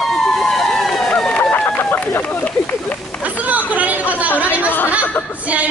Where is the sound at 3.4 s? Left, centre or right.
Right.